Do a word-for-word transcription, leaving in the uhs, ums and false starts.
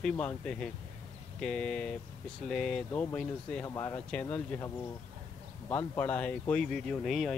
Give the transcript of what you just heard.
मांगते हैं कि पिछले दो महीनों से हमारा चैनल जो है वो बंद पड़ा है, कोई वीडियो नहीं आई।